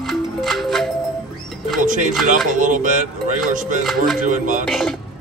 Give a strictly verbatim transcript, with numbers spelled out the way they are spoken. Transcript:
Maybe we'll change it up a little bit. The regular spins weren't doing much.